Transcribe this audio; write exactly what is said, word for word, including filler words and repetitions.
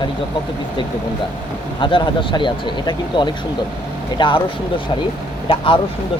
শাড়ি কত পিস দেখবে বোনরা, হাজার হাজার শাড়ি আছে। এটা কিন্তু অনেক সুন্দর, এটা আরও সুন্দর শাড়ি, এটা আরও সুন্দর।